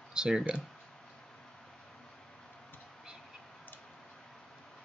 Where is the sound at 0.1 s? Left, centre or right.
Centre.